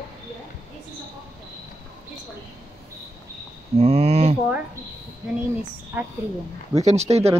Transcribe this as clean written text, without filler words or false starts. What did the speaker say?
This is a cocktail. This one. Before, the name is Atrium. We can stay there.